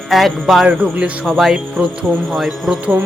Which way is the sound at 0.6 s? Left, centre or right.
Centre.